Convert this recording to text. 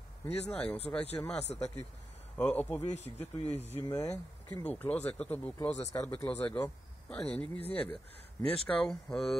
Nie znają. Słuchajcie, masę takich opowieści, gdzie tu jeździmy, kim był Klose, kto to był Klose, skarby Klosego. Panie, nikt nic nie wie. Mieszkał.